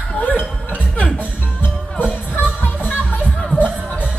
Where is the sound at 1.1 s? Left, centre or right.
Right.